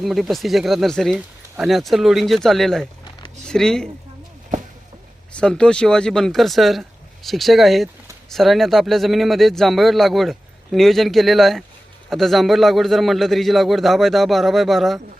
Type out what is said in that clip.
मोठी 35 एकरात नर्सरी आणि आजचं लोडिंग जे चाललेलं आहे, श्री संतोष शिवाजी बनकर सर शिक्षक आहेत. सरांनी आता आपल्या जमिनीमध्ये जांभळ लागवड नियोजन केलेलं आहे. आता जांभळ लागवड जर म्हटलं तर हिची लागवड 10 bye 10, 12 bye 12.